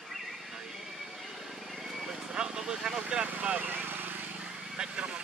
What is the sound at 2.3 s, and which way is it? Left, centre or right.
Vehicle, right.